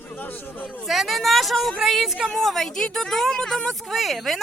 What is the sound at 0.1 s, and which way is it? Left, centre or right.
Speech, left.